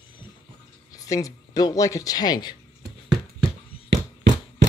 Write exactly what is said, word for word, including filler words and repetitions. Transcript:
This thing's built like a tank.